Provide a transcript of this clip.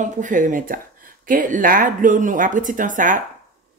Pou fè remèd sa. Ok, la, dlo nou, apre ti tan sa.